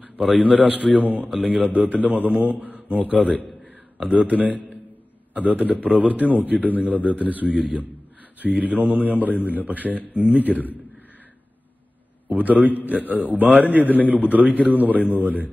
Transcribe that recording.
പറയുന്ന രാഷ്ട്രീയമോ അല്ലെങ്കിൽ അദ്ദേഹത്തിന്റെ മതമോ നോക്കാതെ അദ്ദേഹത്തിന്റെ പ്രവൃത്തി നോക്കിയിട്ട് നിങ്ങൾ അദ്ദേഹത്തിനെ സ്വീകരിക്കാം. സ്വീകരിക്കണമെന്നൊന്നും ഞാൻ പറയുന്നില്ല, പക്ഷേ നിന്ദിക്കരുത്. ഉപകാരം ചെയ്തില്ലെങ്കിൽ ഉപദ്രവിക്കരുതെന്ന് പറയുന്നത് പോലെ.